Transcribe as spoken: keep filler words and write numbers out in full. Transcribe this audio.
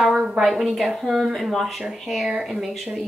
Shower right when you get home and wash your hair and make sure that you